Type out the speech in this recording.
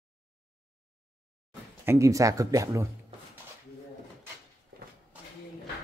Ánh kim sa cực đẹp luôn.